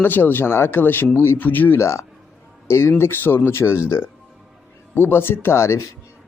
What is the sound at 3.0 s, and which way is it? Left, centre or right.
Speech, left.